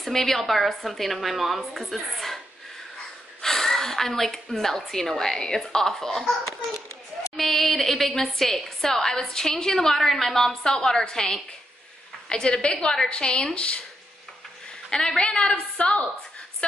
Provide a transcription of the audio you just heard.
So maybe I'll borrow something of my mom's because I'm like melting away. It's awful. I made a big mistake. So I was changing the water in my mom's saltwater tank. I did a big water change and I ran out of salt. So